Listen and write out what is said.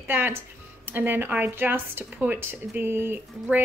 That, and then I just put the red.